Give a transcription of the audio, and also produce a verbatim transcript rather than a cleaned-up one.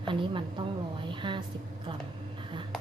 อันนี้มันต้องร้อยห้าสิบกรัมนะคะ